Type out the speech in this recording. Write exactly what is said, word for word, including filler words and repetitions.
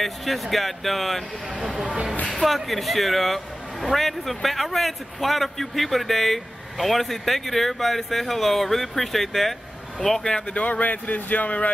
Just got done fucking shit up. Ran to some fan I ran into quite a few people today. I want to say thank you to everybody that said hello. I really appreciate that. Walking out the door, ran into this gentleman right